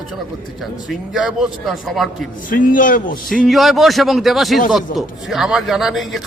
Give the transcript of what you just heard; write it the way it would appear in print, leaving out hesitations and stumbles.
আলোচনা করতে চান, সৃঞ্জয় বোস না সবার কি? সৃঞ্জয় বোস। সৃঞ্জয় বোস এবং দেবাশিস দত্ত। আমার জানা নেই যে।